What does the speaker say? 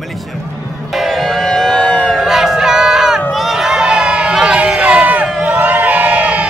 Malaysia.